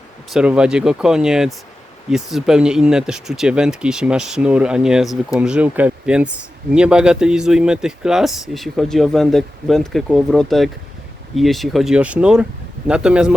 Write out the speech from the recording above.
Obserwować jego koniec. Jest zupełnie inne też czucie wędki, jeśli masz sznur, a nie zwykłą żyłkę, więc nie bagatelizujmy tych klas, jeśli chodzi o wędkę, kołowrotek i jeśli chodzi o sznur. Natomiast